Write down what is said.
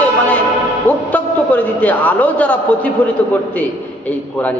মানে উত্তপ্ত করে দিতে, আলো যারা প্রতিফলিত করতে এই কোরআন।